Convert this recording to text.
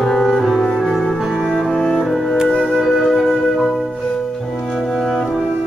(no speech)